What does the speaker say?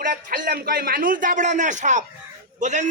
ছাড়লাম, কয় মানুষ দাবড়া না সাপ, বোঝেন।